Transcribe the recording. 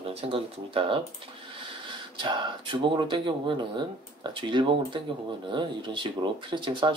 생각이 듭니다. 자, 주봉으로 당겨보면은, 주 일봉으로 당겨보면은 이런 식으로 피레침.